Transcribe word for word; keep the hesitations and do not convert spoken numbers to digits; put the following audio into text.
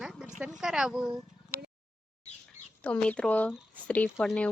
દર્શન કરાવું. તો મિત્રો, શ્રીફળને.